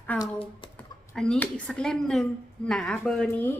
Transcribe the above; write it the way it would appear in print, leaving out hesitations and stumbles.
เอา อันนี้อีกสักเล่มหนึ่งหนาเบอร์นี้